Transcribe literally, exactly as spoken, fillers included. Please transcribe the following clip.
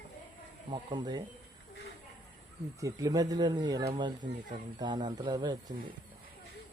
మొక్క ఉంది. ఈ చెట్ల మధ్యలో ఎలా మలిచింది చూడండి, దాని అంతలో అవే వచ్చింది.